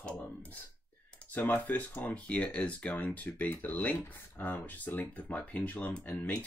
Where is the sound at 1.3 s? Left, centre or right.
Left.